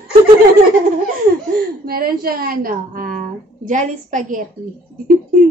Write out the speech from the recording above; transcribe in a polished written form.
Meron siyang ano, Jolly Spaghetti.